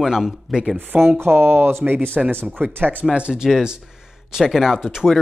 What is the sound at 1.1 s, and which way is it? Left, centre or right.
Speech, right.